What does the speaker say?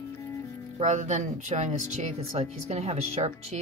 Rather than showing his cheek, it's like he's going to have a sharp cheek.